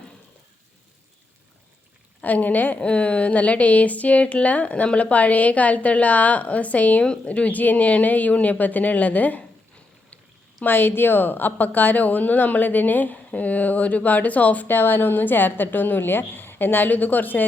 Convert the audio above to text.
അങ്ങനെ നല്ല ടേസ്റ്റി ആയിട്ടുള്ള നമ്മൾ പഴയ കാലത്തുള്ള ആ സെയിം രുചി തന്നെയാണ് ഈ ഉണ്ണിയപ്പത്തിനുള്ളത്. മൈദയോ അപ്പക്കാരോ ഒന്നും നമ്മളിതിന് ഒരുപാട് സോഫ്റ്റ് ആവാനൊന്നും ചേർത്തിട്ടൊന്നുമില്ല. എന്നാലും ഇത് കുറച്ച്.